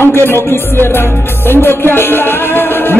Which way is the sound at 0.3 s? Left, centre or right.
Left.